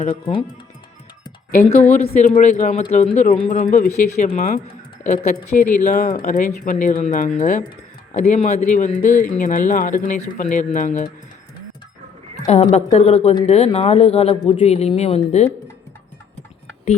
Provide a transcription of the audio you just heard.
நடக்கும். எங்கள் ஊர் சிறும்பொழுது கிராமத்தில் வந்து ரொம்ப ரொம்ப விசேஷமாக கச்சேரிலாம் அரேஞ்ச் பண்ணியிருந்தாங்க. அதே மாதிரி வந்து இங்கே நல்லா ஆர்கனைஸும் பண்ணியிருந்தாங்க. பக்தர்களுக்கு வந்து 4 கால பூஜையிலையுமே வந்து.